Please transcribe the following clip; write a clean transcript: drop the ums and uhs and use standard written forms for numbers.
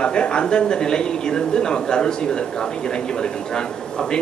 அந்தந்த நிலையில் இருந்து நமக்கு அருள் செய்வதற்காக இறங்கி வருகின்றான். அப்படின்னு.